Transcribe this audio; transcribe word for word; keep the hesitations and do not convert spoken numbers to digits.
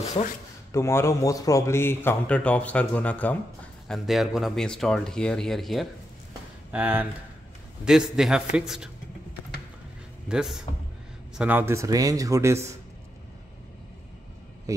Also tomorrow most probably countertops are gonna come and they are gonna be installed here, here, here. And this they have fixed this. So now this range hood is